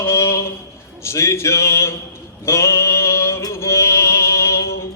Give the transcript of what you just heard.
життя дарував.